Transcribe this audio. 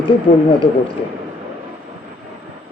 পরিণত করতেন।